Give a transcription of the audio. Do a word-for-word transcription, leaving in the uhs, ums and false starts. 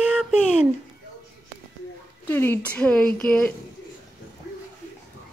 Happened? Did he take it?